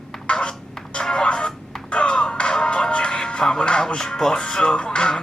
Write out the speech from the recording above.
팝을 하고 싶었어.